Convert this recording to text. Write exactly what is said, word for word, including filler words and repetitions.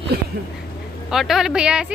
Auto वाले भैया ऐसे।